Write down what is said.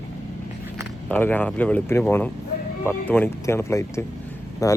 നാളെ രാവിലെ വെളുപ്പിന് പോകണം. 10 മണിക്കാണ് ഫ്ലൈറ്റ്. 4.